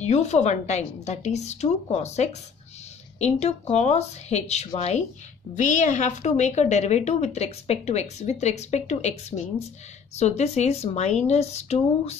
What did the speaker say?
U for one time, that is 2 cos x into cos hy. We have to make a derivative with respect to x. With respect to x means, so this is minus 2.